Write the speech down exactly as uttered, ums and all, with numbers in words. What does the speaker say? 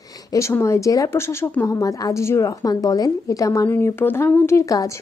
এ সময় জেলা প্রশাসক মোহাম্মদ আজিজুর রহমান বলেন, এটা মাননীয় প্রধানমন্ত্রীর কাজ।